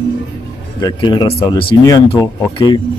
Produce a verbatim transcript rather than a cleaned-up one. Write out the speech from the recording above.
De aquel restablecimiento, ok.